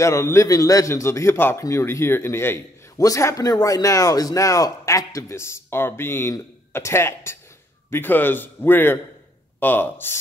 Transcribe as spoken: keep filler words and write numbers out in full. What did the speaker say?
That are living legends of the hip hop community here in the A. What's happening right now is now activists are being attacked because we're uh,